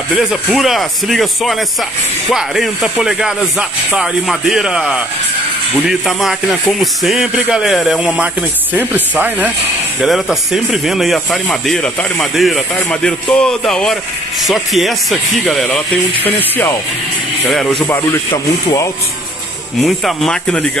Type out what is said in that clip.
Beleza pura? Se liga só nessa 40 polegadas Atari Madeira. Bonita máquina, como sempre, galera. É uma máquina que sempre sai, né? A galera tá sempre vendo aí Atari Madeira, Atari Madeira, Atari Madeira, toda hora. Só que essa aqui, galera, ela tem um diferencial. Galera, hoje o barulho aqui tá muito alto, muita máquina ligada.